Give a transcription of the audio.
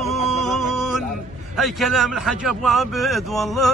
هاي كلام الحاج أبو عبد والله.